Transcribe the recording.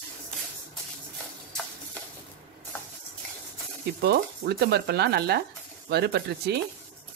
இப்போது உளுத்தம்பருப்பெல்லாம் நல்லா வறுபட்டுருச்சு.